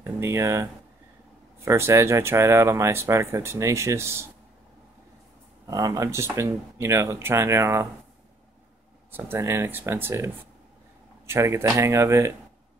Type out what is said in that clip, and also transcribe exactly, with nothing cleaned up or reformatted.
And the uh, first edge I tried out on my Spyderco Tenacious. Um, I've just been, you know, trying it on a, something inexpensive. Try to get the hang of it.